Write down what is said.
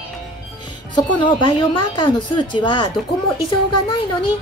そこのバイオマーカーの数値はどこも異常がないのに。